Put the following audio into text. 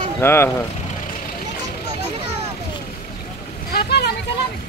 हाँ।